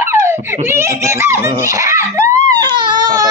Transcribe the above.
你。